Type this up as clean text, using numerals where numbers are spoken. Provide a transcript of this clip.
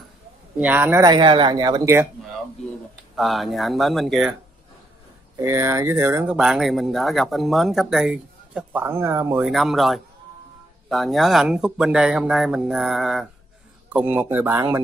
Nhà anh ở đây hay là nhà bên kia? À, nhà anh Mến bên kia. Thì giới thiệu đến các bạn thì mình đã gặp anh Mến cách đây chắc khoảng 10 năm rồi. Là nhớ ảnh khúc bên đây, hôm nay mình cùng một người bạn mình.